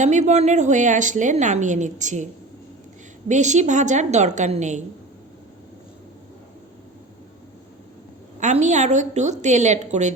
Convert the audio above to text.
বাদামি বর্ণের হয়ে আসলে নামিয়ে নিচ্ছি। বেশি ভাজার দরকার নেই। আমি আরও একটু তেল অ্যাড করে।